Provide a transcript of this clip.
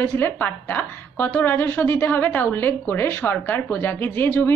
বলেছিলেন পাট্টা। কত রাজস্ব দিতে হবে তা উল্লেখ করে সরকার প্রজাকে যে জমি